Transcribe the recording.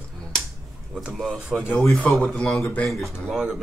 With the motherfucking. You know we fuck with the longer bangers, man. Longer.